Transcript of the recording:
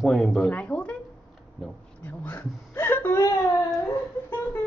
Flame, but Can I hold it? No. No.